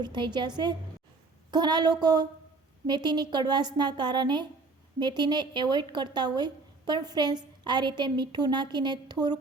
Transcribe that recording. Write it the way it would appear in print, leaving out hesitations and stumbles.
થઈ જશે. ઘણા લોકો મેથીની કડવાશના કારણે મેથીને એવોઈડ કરતા હોય, પણ ફ્રેન્ડ્સ, આ રીતે મીઠું નાખીને થોડુંક.